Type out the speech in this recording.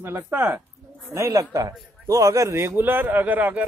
में लगता है? नहीं लगता है। तो अगर रेगुलर अगर।